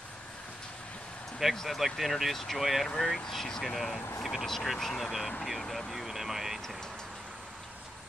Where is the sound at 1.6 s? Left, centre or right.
Centre.